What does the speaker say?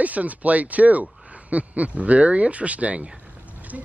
License plate too. Very interesting.